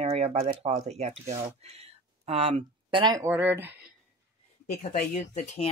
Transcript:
Area by the closet yet to go. Then I ordered, because I used the tan.